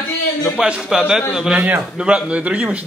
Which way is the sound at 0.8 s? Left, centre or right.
Centre.